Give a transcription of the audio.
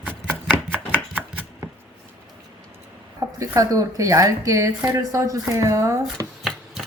파프리카도 이렇게 얇게 채를 써주세요.